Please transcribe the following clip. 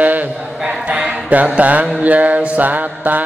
កតាំងយេសត្តា។